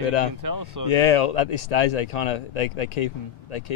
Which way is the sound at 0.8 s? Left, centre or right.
Left.